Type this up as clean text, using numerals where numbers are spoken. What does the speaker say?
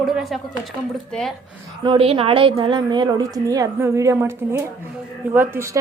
ಹೊಡೆದ್ರೆ ಸಾಕು, ಕಚ್ಕೊಂಡ್ಬಿಡುತ್ತೆ ನೋಡಿ. ನಾಳೆ ಇದನ್ನೆಲ್ಲ ಮೇಲೆ ಹೊಡಿತೀನಿ, ಅದನ್ನ ವೀಡಿಯೋ ಮಾಡ್ತೀನಿ. ಇವತ್ತಿಷ್ಟ.